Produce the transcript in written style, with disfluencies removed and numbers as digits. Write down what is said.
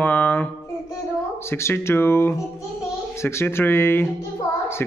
1, 62, 62, 63, 63, 64,